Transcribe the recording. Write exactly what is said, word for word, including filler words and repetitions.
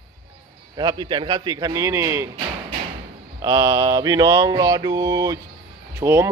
นะครับอีแตนคลาสสิกคันนี้นี่ พี่น้องรอดู โฉม